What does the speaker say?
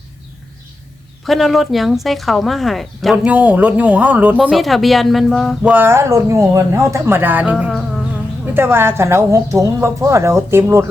เพิ่นเอารถหยังใส่เขามาให้ รถยูรถยูเฮารถ บ่มีทะเบียนแมันบ่ บ่รถยูเฮาธรรมดานี่แหม มีแต่ว่าคันเอาหกถุงบ่พอเราเต็มรถ